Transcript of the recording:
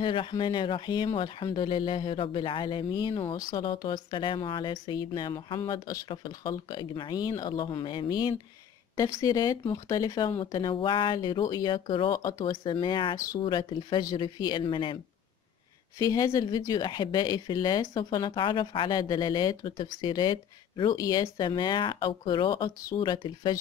الرحمن الرحيم، والحمد لله رب العالمين، والصلاة والسلام على سيدنا محمد أشرف الخلق أجمعين، اللهم آمين. تفسيرات مختلفة ومتنوعة لرؤية قراءة وسماع سورة الفجر في المنام. في هذا الفيديو أحبائي في الله سوف نتعرف على دلالات وتفسيرات رؤية سماع أو قراءة سورة الفجر.